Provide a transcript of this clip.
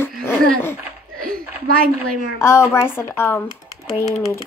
Mine's way more. Oh, Bryce said, we need to